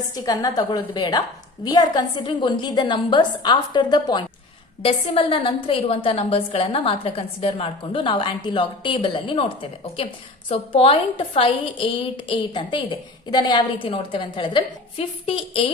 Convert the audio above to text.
ಅನ್ನ ತಗೊಳ್ಳೋದು ಬೇಡ. We are considering only the numbers after the point. Decimal ನ ನಂತರ ಇರುವಂತಹ ನಂಬರ್ಸ್ ಗಳನ್ನ ಮಾತ್ರ ಕನ್ಸಿಡರ್ ಮಾಡಿಕೊಂಡು ನಾವು ಆಂಟಿಲಾಗ್ ಟೇಬಲ್ ಅಲ್ಲಿ ನೋಡ್ತೇವೆ. ಓಕೆ, ಸೊ 0.588 ಅಂತ ಇದೆ. ಇದನ್ನ ಯಾವ ರೀತಿ ನೋಡ್ತೇವೆ ಅಂತ ಹೇಳಿದ್ರೆ 58.